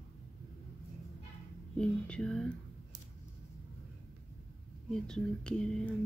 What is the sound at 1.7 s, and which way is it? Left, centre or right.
Speech, centre.